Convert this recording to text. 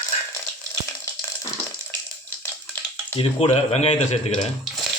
இது கூட வெங்காயத்தை சேர்த்துக்கிறேன்.